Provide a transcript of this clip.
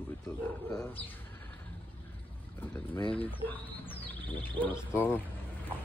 De acá, el del medio, y es todo.